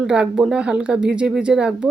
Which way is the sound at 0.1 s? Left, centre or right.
Centre.